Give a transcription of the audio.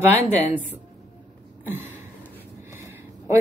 Abundance.